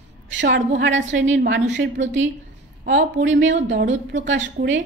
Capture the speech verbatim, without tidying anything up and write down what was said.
সর্বহারা শ্রেণীর মানুষের প্রতি অপরিমেয় দরদ প্রকাশ করে।